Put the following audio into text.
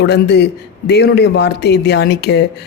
தொடர்ந்து தேவனுடைய வார்த்தையை தியானிக்க.